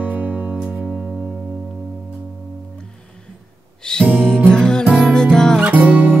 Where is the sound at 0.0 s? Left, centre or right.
Right.